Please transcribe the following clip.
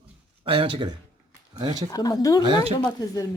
Ayağını çek hele. Ayağını çek. Ayağını Dur lan. çek. Domateslerimizi.